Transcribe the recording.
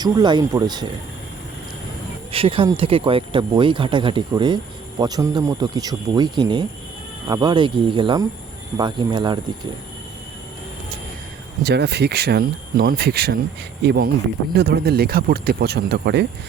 প্রচুর লাইন পড়েছে। সেখান থেকে কয়েকটা বই ঘাটাঘাটি করে পছন্দ মতো কিছু বই কিনে আবার এগিয়ে গেলাম বাকি মেলার দিকে। যারা fiction, non fiction এবং বিভিন্ন ধরনের লেখা পড়তে পছন্দ করে,